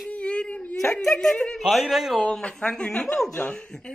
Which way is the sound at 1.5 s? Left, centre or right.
Centre.